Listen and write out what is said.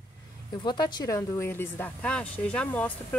Eu vou estar tirando eles da caixa e já mostro para